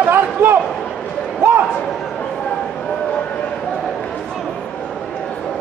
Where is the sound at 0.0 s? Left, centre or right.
Right.